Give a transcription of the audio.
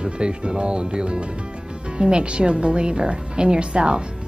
Hesitation at all in dealing with him. He makes you a believer in yourself.